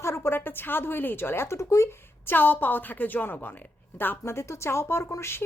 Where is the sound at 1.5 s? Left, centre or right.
Left.